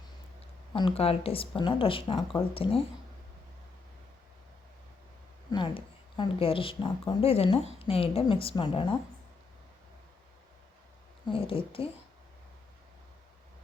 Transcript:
ಒಂದು 1/4 tea spoon ಅರಿಶಿನ ಹಾಕ್ಕೊಳ್ತೀನಿ. ನೋಡಿ, ಅಡುಗೆ ಅರಿಶಿನ ಹಾಕ್ಕೊಂಡು ಇದನ್ನು ನೀಟಾಗಿ ಮಿಕ್ಸ್ ಮಾಡೋಣ ಈ ರೀತಿ.